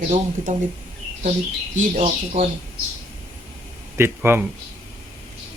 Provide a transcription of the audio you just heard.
กระด้งคือต้องได้ปีนออกซะก่อน ติดพร้อม